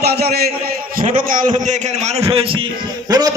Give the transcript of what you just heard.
বাজারে ছোটকাল হতে এখানে মানুষ হয়েছি, কোনো।